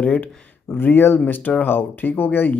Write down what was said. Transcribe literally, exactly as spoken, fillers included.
Rate real mister how, ठीक हो गया।